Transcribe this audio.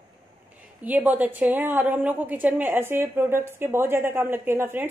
ये बहुत अच्छे हैं और हम लोग को किचन में ऐसे प्रोडक्ट्स के बहुत ज़्यादा काम लगते हैं ना फ्रेंड्स।